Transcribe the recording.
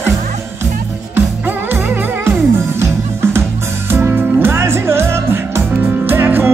Rising up, there.